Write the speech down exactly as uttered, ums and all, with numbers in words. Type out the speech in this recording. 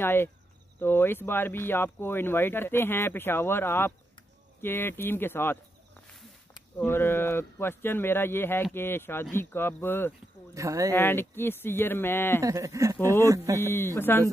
आए, तो इस बार भी आपको इनवाइट करते हैं पेशावर आप के टीम के साथ। और क्वेश्चन मेरा ये है कि शादी कब एंड किस ईयर में होगी? पसंद।